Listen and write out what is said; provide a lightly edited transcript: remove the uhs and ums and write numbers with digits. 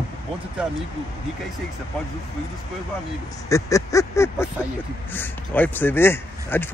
O bom de você ter amigo rico é isso aí, que você pode usufruir das coisas do amigo. Pra sair aqui. Olha pra você ver. A